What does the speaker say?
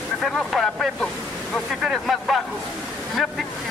De ser los parapetos, los títeres más bajos.